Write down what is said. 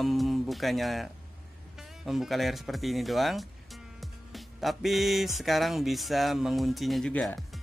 Membukanya, membuka layar seperti ini doang, tapi sekarang bisa menguncinya juga.